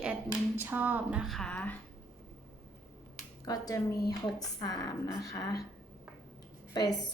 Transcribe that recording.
แอดมินชอบนะคะ ก็จะมี 63 นะคะ